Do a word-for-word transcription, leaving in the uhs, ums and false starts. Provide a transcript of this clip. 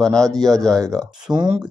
बना दिया जाएगा। सूंग।